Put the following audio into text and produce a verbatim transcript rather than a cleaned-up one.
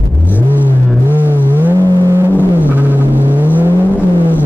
(no speech)